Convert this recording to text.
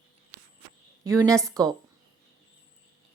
UNESCO.